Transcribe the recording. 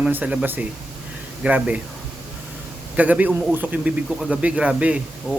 Naman sa labas eh. Grabe. Kagabi umuusok yung bibig ko kagabi, grabe. Oo.